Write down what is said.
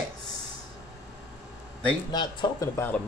They not talking about